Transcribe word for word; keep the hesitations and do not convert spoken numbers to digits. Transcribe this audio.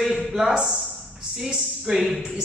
Plus c squared.